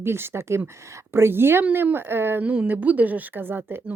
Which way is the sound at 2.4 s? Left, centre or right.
Centre.